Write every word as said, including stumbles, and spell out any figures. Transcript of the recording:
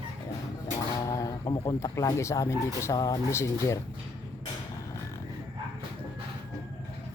Ayan, uh, kumukontak lagi sa amin dito sa Messenger.